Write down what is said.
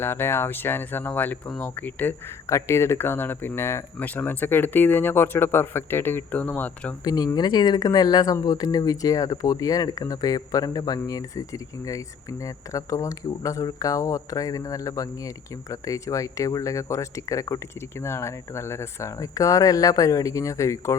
എല്ലാവരുടെയും ആവശ്യാനുസരണം വലിപ്പം നോക്കിയിട്ട് കട്ട് ചെയ്തെടുക്കാവുന്നതാണ്. പിന്നെ മെഷർമെൻറ്റ്സ് ഒക്കെ എടുത്ത് ചെയ്ത് കഴിഞ്ഞാൽ കുറച്ചുകൂടെ പെർഫെക്റ്റ് ആയിട്ട് കിട്ടുമെന്ന് മാത്രം. പിന്നെ ഇങ്ങനെ ചെയ്തെടുക്കുന്ന എല്ലാ സംഭവത്തിന്റെ വിജയം അത് പൊതിയാനെടുക്കുന്ന പേപ്പറിന്റെ ഭംഗി അനുസരിച്ചിരിക്കും ഗൈസ്. പിന്നെ എത്രത്തോളം ക്യൂട്ട്നെസ് ഒഴുക്കാവോ അത്ര ഇതിന് നല്ല ഭംഗിയായിരിക്കും. പ്രത്യേകിച്ച് വൈറ്റ് ടേബിളിലൊക്കെ കുറേ സ്റ്റിക്കറൊക്കെ ഒട്ടിച്ചിരിക്കുന്ന കാണാനായിട്ട് നല്ല രസമാണ്. മിക്കവാറും എല്ലാ പരിപാടിക്കും ഞാൻ ഫെവിക്കോൾ.